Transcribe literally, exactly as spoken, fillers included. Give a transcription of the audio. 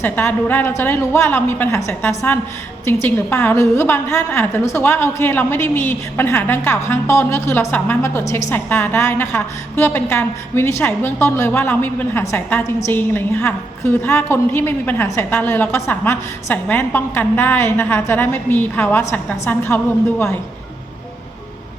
สายตาดูได้เราจะได้รู้ว่าเรามีปัญหาสายตาสั้นจริง ๆ หรือเปล่า หรือบางท่านอาจจะรู้สึกว่าโอเค เราไม่ได้มีปัญหาดังกล่าวข้างต้น ก็คือเราสามารถมาตรวจเช็คสายตาได้นะคะ เพื่อเป็นการวินิจฉัยเบื้องต้นเลยว่าเราไม่มีปัญหาสายตาจริงๆอะไรอย่างเงี้ยค่ะ คือถ้าคนที่ไม่มีปัญหาสายตาเลย เราก็สามารถใส่แว่นป้องกันได้นะคะ จะได้ไม่มีภาวะสายตาสั้นเข้าร่วมด้วย